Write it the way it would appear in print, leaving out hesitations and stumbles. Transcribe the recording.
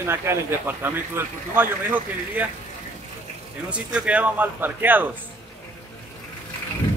Acá en el departamento del Putumayo. Me dijo que vivía en un sitio que se llama Malparqueados.